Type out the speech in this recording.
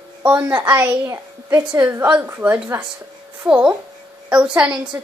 On a bit of oak wood, that's 4, it will turn into